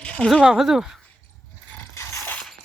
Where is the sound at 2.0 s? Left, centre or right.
Left.